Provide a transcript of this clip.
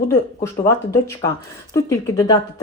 Буде куштувати дочка. Тут тільки додати.